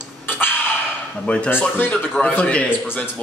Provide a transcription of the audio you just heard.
My boy So I cleaned up the garage, made it as presentable.